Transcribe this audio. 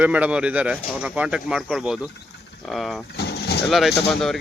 Madam ಅವರು ಇದ್ದಾರೆ, ಅವ್ರನ್ನ ಕಾಂಟ್ಯಾಕ್ಟ್ ಮಾಡ್ಕೊಳ್ಬೋದು. ಎಲ್ಲ ರೈತ ಬಾಂಧವರಿಗೆ.